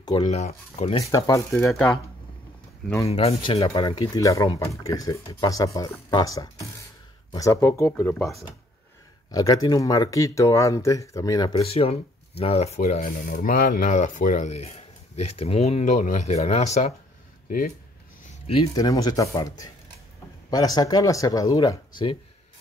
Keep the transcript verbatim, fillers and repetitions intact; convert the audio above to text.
Con la, con esta parte de acá, no enganchen la palanquita y la rompan, que se pasa, pasa. Pasa poco, pero pasa. Acá tiene un marquito antes, también a presión, nada fuera de lo normal, nada fuera de, de este mundo, no es de la NASA, ¿sí? Y tenemos esta parte. Para sacar la cerradura, ¿sí?